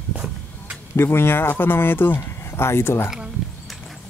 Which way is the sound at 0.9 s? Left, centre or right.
Left.